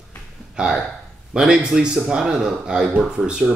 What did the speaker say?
Hi, my name's Lee Zapata, and I work for